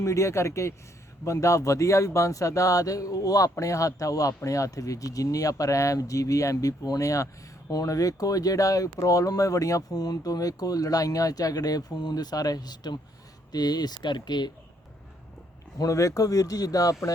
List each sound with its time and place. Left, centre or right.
0.0 s speech: left
15.8 s speech: left